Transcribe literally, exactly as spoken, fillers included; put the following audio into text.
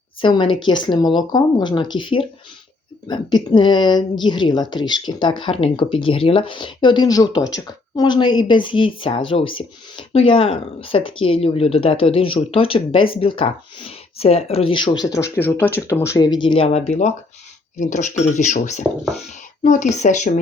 Це у мене кисле молоко, можна кефір. Підігріла трішки, так, гарненько підігріла. І один жовточок. Можна і без яйця зовсім. Ну, я все-таки люблю додати один жовточок без білка. Це розійшовся трошки жовточок, тому що я відділяла білок, він трошки розійшовся. Ну, от і все, що мені.